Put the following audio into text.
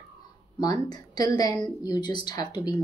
month. Till then, you just have to be